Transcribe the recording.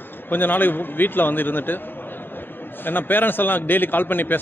கொஞ்ச நாளைக்கு வீட்டில் வந்து இருந்துட்டு, ஏன்னா பேரண்ட்ஸ் எல்லாம் டெய்லி கால் பண்ணி பேச.